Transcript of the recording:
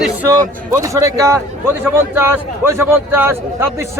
2500, 2500 টাকা, 2550, 2550, 2600।